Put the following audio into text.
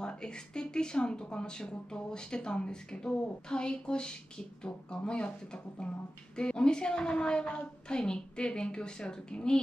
エステティシャンとかの仕事をしてたんですけど、タイ古式とかもやってたこともあって、お店の名前はタイに行って勉強してた時に。